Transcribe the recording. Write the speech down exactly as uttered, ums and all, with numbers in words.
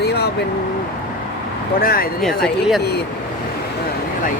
นี่ก็เป็น ก็ได้ตัวนี้อะไร เนี่ย Centurion เออนี่อะไร